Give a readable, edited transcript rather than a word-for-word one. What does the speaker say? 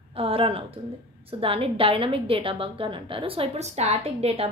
Run అవుతుంది. So దాన్ని dynamic data bug అని అంటారు. సో ఇప్పుడు స్టాటిక్ డేటా.